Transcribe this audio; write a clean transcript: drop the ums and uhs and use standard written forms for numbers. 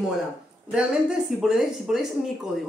Mola. Realmente, si ponéis mi código.